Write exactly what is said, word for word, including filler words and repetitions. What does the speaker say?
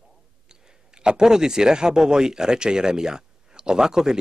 A porodici Rehabovoj reče Jeremija: ovako veli